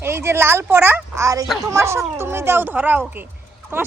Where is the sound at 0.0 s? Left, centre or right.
Centre.